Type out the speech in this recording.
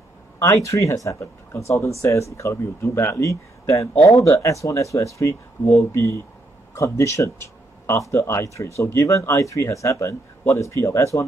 I3 has happened. Consultant says economy will do badly. Then all the S1, S2, S3 will be conditioned after I3. So given I3 has happened, what is P of S1,